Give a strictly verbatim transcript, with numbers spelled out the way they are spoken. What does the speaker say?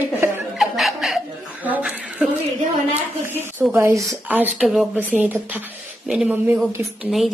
So guys आज का blog बस यहीं तक था। मैंने मम्मी को गिफ्ट नहीं।